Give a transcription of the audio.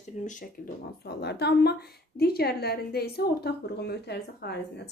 Şəkildə olan suallarda, amma digərlərində isə ortaq vurğu mötərizə xaricinə.